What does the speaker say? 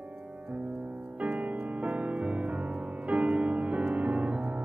(no speech)